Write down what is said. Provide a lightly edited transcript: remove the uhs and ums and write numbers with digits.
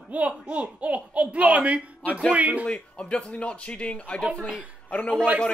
What? Oh, blimey! The Queen! I'm definitely not cheating. I don't know why I got